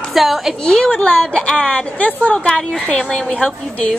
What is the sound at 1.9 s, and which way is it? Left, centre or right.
Speech, left.